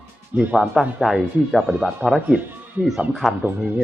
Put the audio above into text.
มีความตั้งใจที่จะปฏิบัติภารกิจที่สำคัญตรงนี้